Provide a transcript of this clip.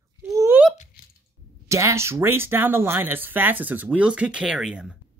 Whoop! Dash raced down the line as fast as his wheels could carry him.